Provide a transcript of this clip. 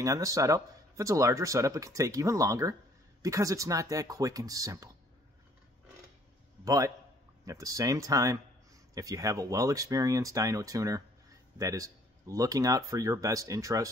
On the setup, if it's a larger setup, it can take even longer because it's not that quick and simple. But at the same time, if you have a well-experienced dyno tuner that is looking out for your best interest,